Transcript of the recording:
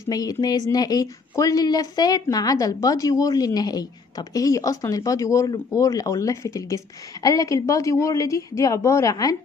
يتميز انها إيه؟ كل اللفات ما عدا ال body whorl النهائية. طب إيه هي أصلا ال body whorl أو لفه الجسم؟ قال لك ال body whorl دي عبارة عن.